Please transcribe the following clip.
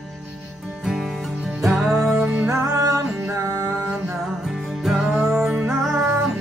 Na, na, na, na, na, na.